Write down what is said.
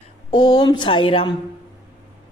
Om Sairam.